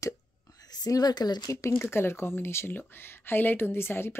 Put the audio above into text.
Silver కలర్కి pink colour కాంబినేషన్లో highlight ఉంది శారీ.